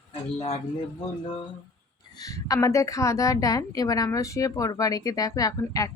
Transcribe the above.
আর লাগলে বলো। আমাদের খাওয়া দাওয়া ডান, এবার আমরা শুয়ে পড়বো। আর একে দেখো এখন।